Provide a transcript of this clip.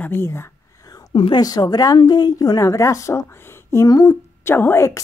Vida. Un beso grande y un abrazo y mucho éxito.